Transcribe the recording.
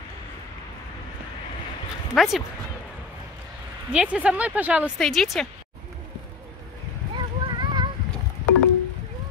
Давайте. Дети, за мной, пожалуйста, идите.